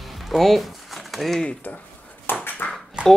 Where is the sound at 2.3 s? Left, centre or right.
Left.